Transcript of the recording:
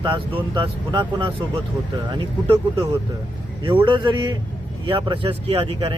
तास 2 तास कुणाकुणासोबत होतं आणि कुठं कुठं होतं, एवढं जरी या प्रशासकीय अधिकाऱ्यांनी.